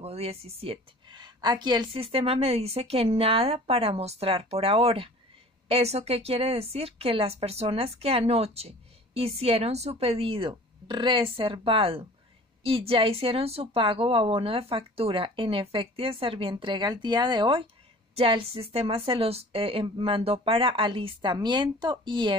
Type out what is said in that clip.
17. Aquí el sistema me dice que nada para mostrar por ahora. ¿Eso qué quiere decir? Que las personas que anoche hicieron su pedido reservado y ya hicieron su pago o abono de factura en Efecty de Servientrega el día de hoy, ya el sistema se los mandó para alistamiento y